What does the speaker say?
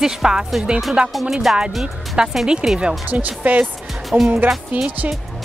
Espaços dentro da comunidade está sendo incrível. A gente fez um grafite.